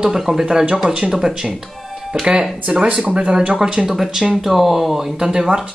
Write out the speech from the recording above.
Per completare il gioco al 100%. Perché se dovessi completare il gioco al 100% in tante parti.